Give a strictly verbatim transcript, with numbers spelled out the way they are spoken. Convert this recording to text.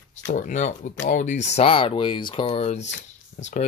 Starting out with all these sideways cards. That's crazy.